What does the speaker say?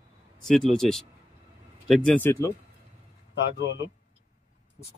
సీట్లు వచ్చేసి రెగ్జిన్ సీట్లు, థర్డ్ రోలు.